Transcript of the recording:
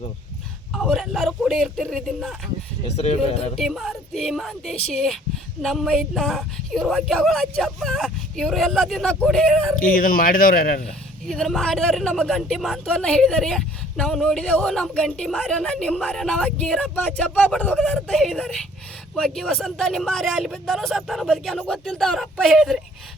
ಅವರೆಲ್ಲರೂ ಕೂಡಿ ಇರ್ತಿರ್ರಿ ದಿನ. ಹೆಸರು ಹೇಳ್ರಿ. ಗಟ್ಟಿ ಮಾರುತಿ, ಮಾಂತೇಶಿ, ನಮ್ಮ ಇದನ್ನ ಇವ್ರು ಒಗ್ಗ್ಯಾಗಳು ಅಜ್ಜಪ್ಪ, ಇವರು ಎಲ್ಲ ದಿನ ಕೂಡಿ ಇರಾರ್ರಿ. ಈಗ ಇದನ್ನ ಮಾಡಿದವ್ರು ಯಾರ್ಯಾರು? ಇದನ್ನ ಮಾಡಿದವ್ರಿ ನಮ್ಮ ಗಂಟಿ ಮಾಂತವನ್ನ ಹೇಳಿದಾರೆ. ನಾವು ನೋಡಿದೆವು, ನಮ್ಮ ಗಂಟಿ ಮಾರ್ಯಾನ ನಿಮ್ಮ ಮಾರ್ಯಾನ ಒಗ್ಗೀರಪ್ಪ ಅಜ್ಜಪ್ಪ ಬಡ್ದು ಹೋಗದಾರ ಅಂತ ಹೇಳಿದಾರೆ. ಒಗ್ಗಿ ವಸಂತ ನಿಮ್ಮ ಮಾರ್ಯ ಅಲ್ಲಿ ಬಿದ್ದಾನೋ ಸತ್ತಾನೋ ಬದುಕ್ಯಾನೋ ಗೊತ್ತಿಲ್ದ ಅವ್ರ ಅಪ್ಪ ಹೇಳಿದ್ರಿ.